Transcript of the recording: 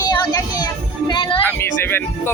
ออกจากนี่แวะเลย ถ้ามีเซเว่น